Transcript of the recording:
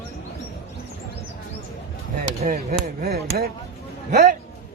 Hey, hey, hey, hey, hey, hey.